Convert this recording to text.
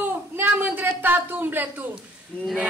Ne-am îndreptat umbletul.